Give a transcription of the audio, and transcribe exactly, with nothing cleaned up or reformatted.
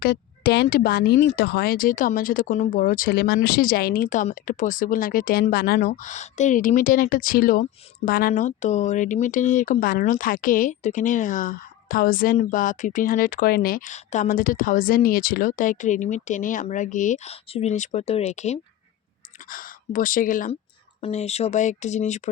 একটা টেন্ট বানিয়ে নিতে হয়, যেহেতু আমার সাথে কোনো বড় ছেলে মানুষই যায়নি, তো আমার একটা পসিবল না একটা টেন্ট বানানো। তো রেডিমেড টেন্ট একটা ছিল বানানো, তো রেডিমেড টেন্ট এরকম বানানো থাকে, তো এখানে থাউজেন্ড বা ফিফটিন হান্ড্রেড করে নেয়, তো আমাদেরটা থাউজেন্ড নিয়েছিল। তাই একটা রেডিমেড টেন্টে আমরা গিয়ে সব জিনিসপত্র রেখে বসে গেলাম, মানে সবাই একটা জিনিসপত্র।